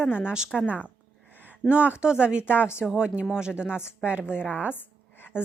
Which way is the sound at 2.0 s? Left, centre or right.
Centre.